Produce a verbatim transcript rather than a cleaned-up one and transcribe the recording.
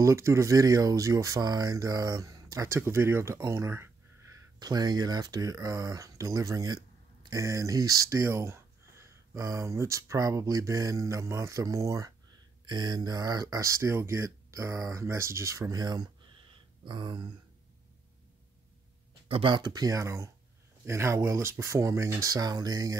Look through the videos, you'll find uh, I took a video of the owner playing it after uh, delivering it, and he's still, um, it's probably been a month or more, and uh, I, I still get uh, messages from him um, about the piano and how well it's performing and sounding.